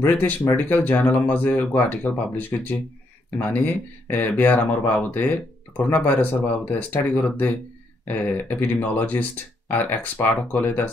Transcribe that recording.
British Medical Journal or mazé uggwá article publish goijjé, mani biyaramor babote, corona virus or babote study gorédde epidemiologist ar expert ókkole de.